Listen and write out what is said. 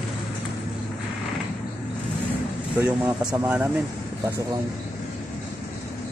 Ito yung mga kasama namin. Pasok lang.